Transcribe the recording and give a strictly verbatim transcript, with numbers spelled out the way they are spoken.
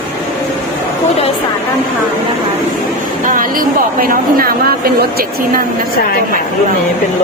ผู้โดยสารด้านท้ายนะคะอ่าลืมบอกไปเนาะพี่นามว่าเป็นรถเจ็ดที่นั่งนะคะ ใช่ค่ะรุ่นนี้เป็น